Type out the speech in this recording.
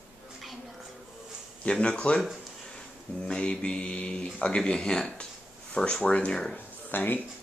I have no clue. You have no clue? Maybe I'll give you a hint. First word in there, thank.